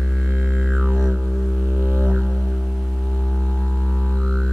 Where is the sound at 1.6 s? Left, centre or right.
Right.